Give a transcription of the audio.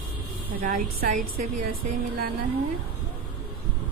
Right side से भी ऐसे ही मिलाना है।